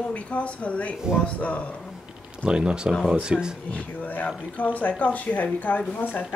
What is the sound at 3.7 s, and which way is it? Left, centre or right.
Speech, left.